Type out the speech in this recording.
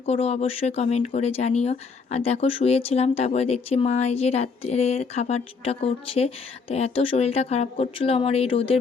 করো অবশ্যই কমেন্ট করে জানিও। আর দেখো শুয়েছিলাম, তারপরে দেখছি মা এই যে রাত্রের খাবারটা করছে। তো এত শরীরটা খারাপ করছিলো আমার এই রোদের।